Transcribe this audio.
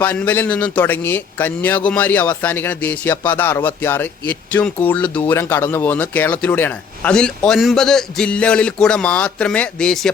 പൻവലിൽ നിന്നും തുടങ്ങി കന്യാകുമാരി അവസാനിക്കുന്ന ദേശീയപാത 66 ഏറ്റവും കൂടുതൽ ദൂരം കടന്നു പോകുന്നത് കേരളത്തിലൂടെയാണ്. അതിൽ 9 ജില്ലകളിൽ കൂടെ മാത്രമേ ദേശീയ